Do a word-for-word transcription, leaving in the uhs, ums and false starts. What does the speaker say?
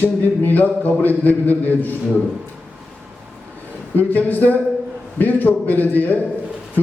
Bir milat kabul edilebilir diye düşünüyorum. Ülkemizde birçok belediye